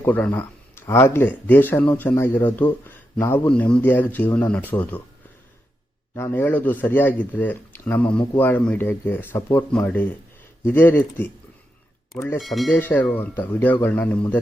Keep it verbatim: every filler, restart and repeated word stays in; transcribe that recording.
ಕೊಡೋಣ. ಆಗಲೇ ದೇಶನೂ ಚೆನ್ನಾಗಿರೋದು, ನಾವು ನೆಮ್ಮದಿಯಾಗಿ ಜೀವನ ನಡೆಸೋದು. ನಾನು ಹೇಳೋದು ಸರಿಯಾಗಿದ್ದರೆ ನಮ್ಮ ಮುಖವಾಡ ಮೀಡಿಯಾಗೆ ಸಪೋರ್ಟ್ ಮಾಡಿ. ಇದೇ ರೀತಿ ಒಳ್ಳೆ ಸಂದೇಶ ಇರುವಂಥ ವಿಡಿಯೋಗಳನ್ನ ನಿಮ್ಮ ಮುಂದೆ.